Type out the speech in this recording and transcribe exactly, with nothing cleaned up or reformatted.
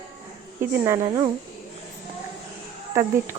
ಇದನ್ನು ನಾನು ತೆಗೆದಿಟ್ಕೊ.